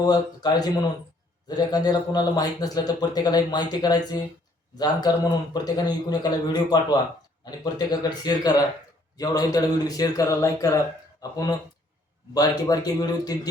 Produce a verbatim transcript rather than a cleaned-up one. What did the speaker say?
काळजी म्हणून जर एखाद्याला कुणाला माहीत नसलं तर प्रत्येकाला एक माहिती करायची जाणकार म्हणून प्रत्येकाने एकूण एकाला व्हिडिओ पाठवा आणि प्रत्येकाकडे शेअर करा. जेवढा होईल तेवढा व्हिडिओ शेअर करा, लाईक करा. आपण बारके बारके व्हिडिओ तीन.